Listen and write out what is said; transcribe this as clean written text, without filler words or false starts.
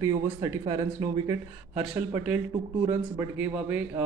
3 overs, 35 runs, no wicket. Harshal Patel took 2 runs but gave away